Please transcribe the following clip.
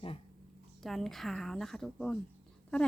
จันขาวนะคะ ทุกคนเท่าไหร่